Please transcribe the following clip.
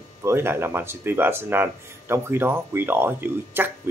với lại là Man City và Arsenal. Trong khi đó, Quỷ Đỏ giữ chắc vị